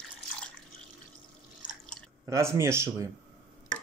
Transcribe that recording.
Размешиваем.